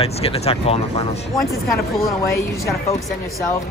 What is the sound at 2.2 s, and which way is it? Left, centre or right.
Speech, centre.